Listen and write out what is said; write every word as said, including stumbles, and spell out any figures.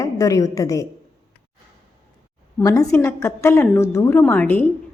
ದೊರೆಯುತ್ತದೆ. ಮನಸ್ಸಿನ ಕತ್ತಲನ್ನು ದೂರ ಮಾಡಿ.